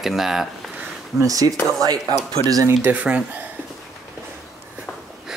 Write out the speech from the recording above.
That. I'm gonna see if the light output is any different.